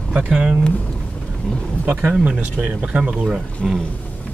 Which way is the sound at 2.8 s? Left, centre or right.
Right.